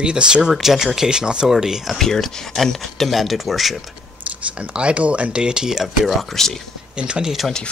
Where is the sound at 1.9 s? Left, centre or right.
Centre.